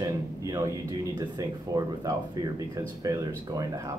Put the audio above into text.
You do need to think forward without fear because failure is going to happen.